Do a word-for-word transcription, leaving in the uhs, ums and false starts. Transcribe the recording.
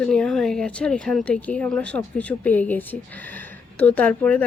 নেওয়া হয়ে গেছে, আর এখান থেকেই আমরা সব কিছু পেয়ে গেছি। তো তারপরে।